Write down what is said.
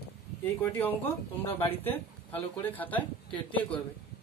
এই কয়টি অঙ্ক তোমরা বাড়িতে ভালো করে খাতায় টেট দিয়ে করবে।